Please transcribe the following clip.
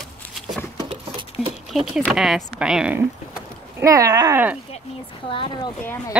Kick his ass, Byron. Nah. You get me as collateral damage.